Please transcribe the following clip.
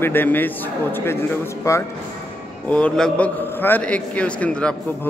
भी डैमेज हो चुके हैं जिनका कुछ पार्ट, और लगभग हर एक के उसके अंदर आपको।